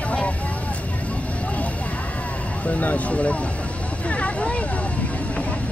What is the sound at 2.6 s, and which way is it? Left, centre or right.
Speech, left.